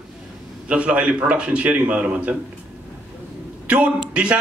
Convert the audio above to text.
जसलाई अहिले production sharing भनेर भन्छन्, त्यो दिशा।